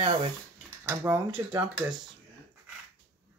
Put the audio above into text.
Now is I'm going to dump this.